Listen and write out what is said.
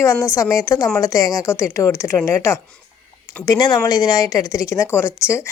വന്ന സമയത്ത് നമ്മൾ തേങ്ങാക്കൊത്ത് ഇട്ട് കൊടുത്തിട്ടുണ്ട് കേട്ടോ. പിന്നെ നമ്മൾ ഇതിനായിട്ട് എടുത്തിരിക്കുന്ന കുറച്ച്